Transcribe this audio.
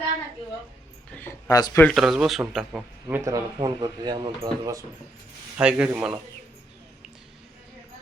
आज फिल्टरच बसून टाकू. मित्राला फोन करतो, या म्हणतो आज बसून हाय घरी म्हणा.